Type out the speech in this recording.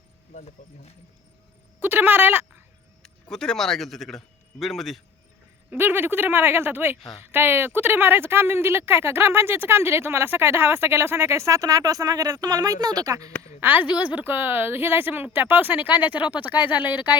कुत्रे मारायला. कुत्रे मारा गेलतो तिकडं बीडमध्ये. बीडमध्ये कुत्रे मारायला गेलतात वय? हा. काय कुत्रे मारायचं काम बिम दिलं काय? का ग्रामपंचायतचं काम दिलंय तुम्हाला? सकाळी 10 वाजता गेल्यावर संध्याकाळी 7 आणि 8 वाजता माघारी येतात. तुम्हाला माहित नव्हतं का आज दिवसभर हे जायचं? मग त्या पावसाने कांद्याच्या रोपाचं काय झालंय काय?